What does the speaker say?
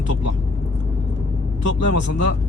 Topla. Toplayamasan da.